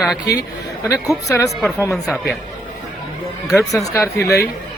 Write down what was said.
રાખી અને ખૂબ સરસ પરફોર્મન્સ આપ્યા. ગર્ભ સંસ્કારથી લઈ.